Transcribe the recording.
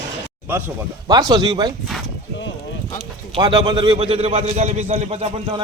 1200 પાકા. 1200 જીવ ભાઈ. 5, 10, 15, 20, 25, 30, 35, 40, 45, 50, 55.